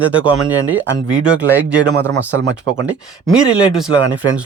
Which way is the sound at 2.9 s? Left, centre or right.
Centre.